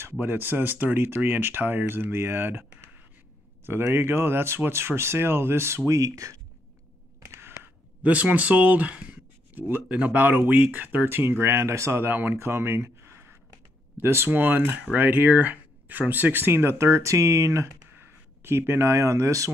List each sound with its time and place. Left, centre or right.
0.2 s speech: right
3.6 s speech: right
7.2 s a sound: right
8.0 s speech: right
17.9 s speech: right